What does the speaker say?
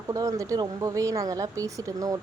கூட வந்துட்டு ரொம்பவே நாங்கள்லாம் பேசிகிட்டு இருந்தோம்.